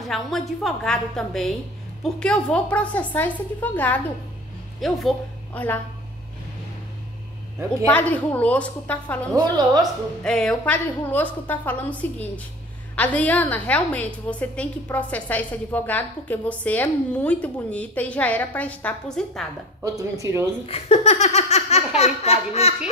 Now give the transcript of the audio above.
Um advogado também, porque eu vou processar esse advogado. Eu vou, olha lá. O padre Rulosco tá falando... Rulosco? É, o padre Rulosco tá falando o seguinte: Adriana, realmente você tem que processar esse advogado porque você é muito bonita e já era para estar aposentada. Outro mentiroso. Aí, padre.